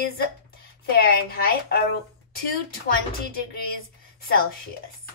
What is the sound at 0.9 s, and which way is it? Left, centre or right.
A woman's voice, left.